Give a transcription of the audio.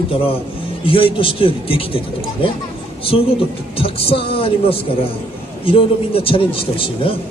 たら意外と人よりできてたとかね、そういうことってたくさんありますから、いろいろみんなチャレンジしてほしいな。